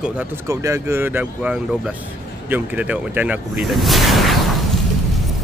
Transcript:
Satu skop dia harga dah kurang 12. Jom kita tengok macam mana aku beli tadi.